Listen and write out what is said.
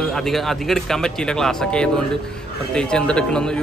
അധികം എടുക്കാൻ പറ്റിയില്ല, ക്ലാസ്സൊക്കെ ആയതുകൊണ്ട് പ്രത്യേകിച്ച് എന്തെടുക്കണമെന്ന്.